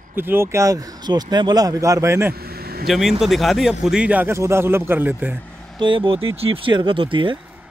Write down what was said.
कुछ लोग क्या सोचते हैं, बोला विकार भाई ने ज़मीन तो दिखा दी, अब खुद ही जाके सौदा सुलभ कर लेते हैं। तो ये बहुत ही चीप सी हरकत होती है।